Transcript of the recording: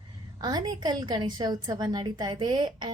ಆನೇಕಲ್ ಗಣೇಶ ಉತ್ಸವ ನಡೀತಾ ಇದೆ.